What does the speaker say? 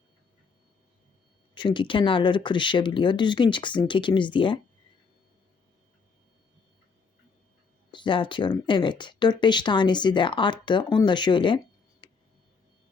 Çünkü kenarları kırışabiliyor. Düzgün çıksın kekimiz diye düzeltiyorum. Evet, 4-5 tanesi de arttı. Onu da şöyle.